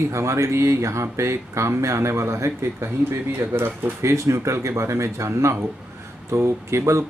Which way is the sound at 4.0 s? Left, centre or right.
Right.